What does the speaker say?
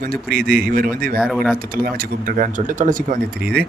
வந்து புரியுது, இவர் வந்து வேற ஒரு அர்த்தத்தில் தான் வச்சு கூப்பிட்டுருக்காருன்னு சொல்லிட்டு துளசிக்கு வந்து தெரியுது.